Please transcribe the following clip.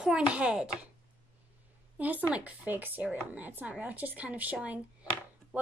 Cornhead. It has some like fake cereal in there. It's not real. It's just kind of showing what